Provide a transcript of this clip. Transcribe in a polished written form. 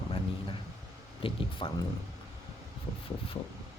ประมาณนี้นะ พลิกอีกฝั่งหนึ่ง ฟึบฟึบฟึบ